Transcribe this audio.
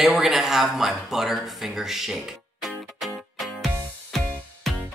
Today we're gonna have my Butterfinger shake.